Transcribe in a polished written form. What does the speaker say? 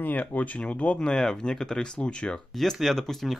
Очень удобное в некоторых случаях. Если я, допустим, не